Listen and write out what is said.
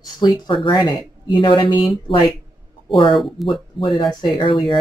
sleep for granted. You know what I mean? Like, or what did I say earlier?